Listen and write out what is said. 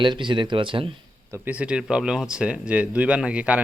পিসি দেখতে পাচ্ছেন। তো পিসিটির প্রবলেম হচ্ছে যে দুইবার নাকি কারেন্ট।